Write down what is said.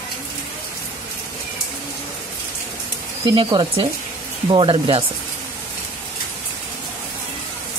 പിന്നെ കുറച്ച് border grass.